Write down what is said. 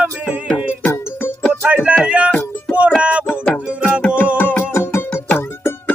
আমি কোথায় যাইয়া পোড়া বুক জুড়াবো?